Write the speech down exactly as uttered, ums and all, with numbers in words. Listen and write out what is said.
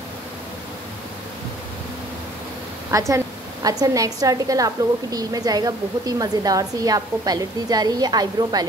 अच्छा अच्छा next article आप लोगों की डील में जाएगा, बहुत ही मज़ेदार सी ये आपको पैलेट दी जा रही है, ये आईब्रो पैलेट।